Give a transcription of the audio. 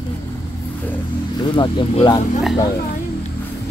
Lub no ces npus las lawm.